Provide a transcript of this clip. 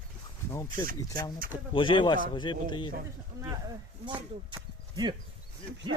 Ну, взагалі, і ця вона. Ложи, Вася, ложи, бо ти їде. Видиш, вона морду. Є.